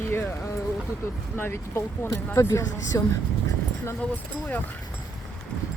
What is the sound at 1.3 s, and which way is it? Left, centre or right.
Speech, left.